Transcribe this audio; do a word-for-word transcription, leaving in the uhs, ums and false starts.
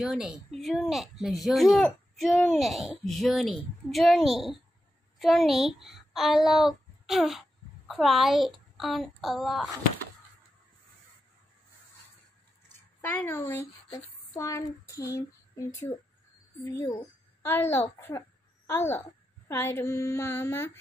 Journey. Journey. The journey. Journey. Journey. Journey. Journey. Arlo cried on along. Finally, the farm came into view. Arlo, cr- Arlo, cried Mama.